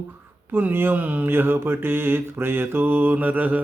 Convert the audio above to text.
పుణ్యం యః పఠేత్ ప్రయతో నరః.